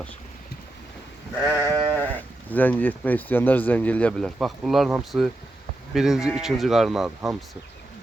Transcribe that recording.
Zəng etmək istəyənlər zəng eləyə bilər. Bax, bunların hamısı birinci, ikinci qarnadır, hamısı.